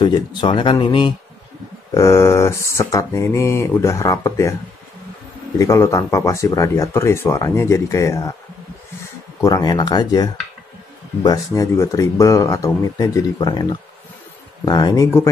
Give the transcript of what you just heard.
Soalnya kan ini sekatnya ini udah rapet ya. Jadi kalau tanpa pasif radiator ya suaranya jadi kayak kurang enak aja. Bassnya juga treble atau midnya jadi kurang enak. Nah, ini gue